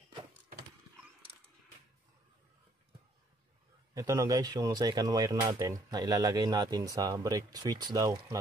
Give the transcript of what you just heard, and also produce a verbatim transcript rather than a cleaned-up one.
Ito na guys yung second wire natin na ilalagay natin sa brake switch daw na.